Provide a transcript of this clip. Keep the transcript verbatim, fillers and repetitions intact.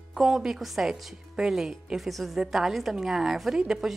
Com o bico sete perlê, eu fiz os detalhes da minha árvore. Depois de